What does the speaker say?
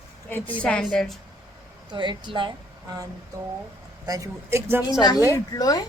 Standard. तो एटला आहे आणि तो त्याची एक्झाम चालू आहे. उठलोय.